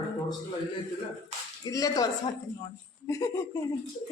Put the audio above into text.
ತೋರಿಸಿಲ್ಲ, ಇಲ್ಲೇ ಐತಿಲ್ಲ. ಇಲ್ಲೇ ತೋರ್ಸಾತೀನಿ ನೋಡಿ.